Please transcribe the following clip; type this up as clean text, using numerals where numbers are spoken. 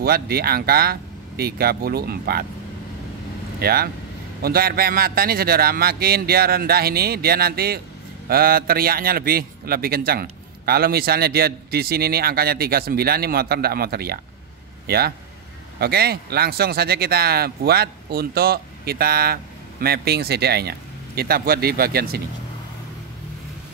Buat di angka 34 ya. Untuk RPM mata ini saudara, makin dia rendah ini dia nanti teriaknya lebih kencang. Kalau misalnya dia di sini nih angkanya 39, ini motor tidak mau teriak ya. Oke, langsung saja kita buat untuk kita mapping CDI-nya. Kita buat di bagian sini.